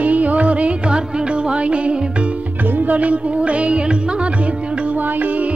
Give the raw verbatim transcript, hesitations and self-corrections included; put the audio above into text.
தீயோரை காத்திடுவாயே, எங்களின் கூரை எல்லாம் தீர்த்திடுவாயே.